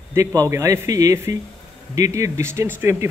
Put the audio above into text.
देख पाओगे। IFE, AFE, DT, distance to empty।